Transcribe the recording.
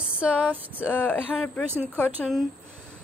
Soft, 100% cotton.